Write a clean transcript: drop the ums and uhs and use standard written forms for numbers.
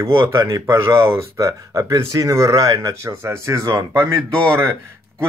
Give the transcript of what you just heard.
Вот они, пожалуйста. Апельсиновый рай начался сезон. Помидоры.